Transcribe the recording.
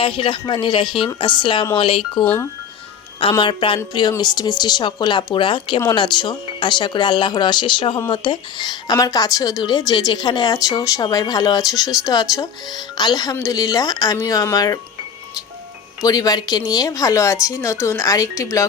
রহমান রাহিম। আসসালামু আলাইকুম। আমার প্রাণপ্রিয় মিষ্টি মিষ্টি সকল আপুরা, কেমন আছো? আশা করি আল্লাহর অশেষ রহমতে আমার কাছেও দূরে যে যেখানে আছো সবাই ভালো আছো, সুস্থ আছো। আলহামদুলিল্লাহ, আমিও আমার পরিবারকে নিয়ে ভালো আছি। নতুন আরেকটি ব্লগ।